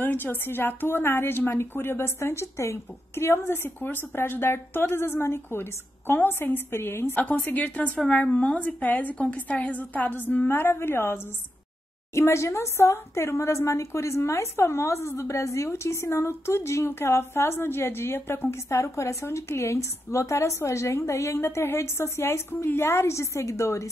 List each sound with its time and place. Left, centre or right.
0.0 s a woman's voice: left
7.2 s a woman's voice: left